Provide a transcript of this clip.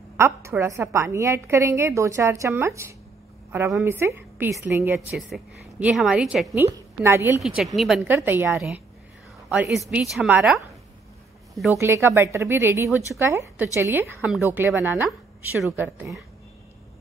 अब थोड़ा सा पानी ऐड करेंगे, 2-4 चम्मच, और अब हम इसे पीस लेंगे अच्छे से। ये हमारी चटनी, नारियल की चटनी बनकर तैयार है। और इस बीच हमारा ढोकले का बैटर भी रेडी हो चुका है। तो चलिए हम ढोकले बनाना शुरू करते हैं।